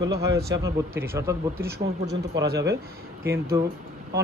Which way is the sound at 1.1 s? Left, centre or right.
Centre.